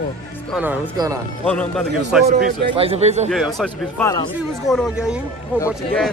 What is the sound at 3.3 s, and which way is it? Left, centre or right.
A man's voice, centre.